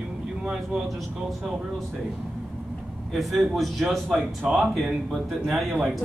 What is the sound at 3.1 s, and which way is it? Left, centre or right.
Speech, centre.